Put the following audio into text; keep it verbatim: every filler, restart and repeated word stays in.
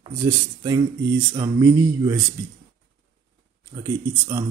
This thing is a mini U S B. Okay, it's a